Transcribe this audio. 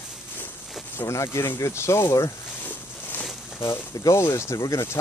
So we're not getting good solar. But the goal is that we're going to